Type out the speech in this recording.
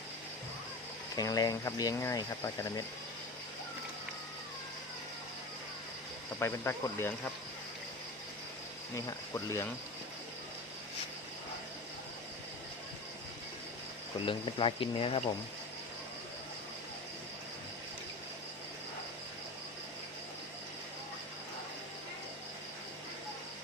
แข็งแรงครับเลี้ยงง่ายครับปลาจาระเม็ด ต่อไปเป็นปลากดเหลืองครับ นี่ฮะกดเหลือง กดเหลืองเป็นปลากินเนื้อครับผม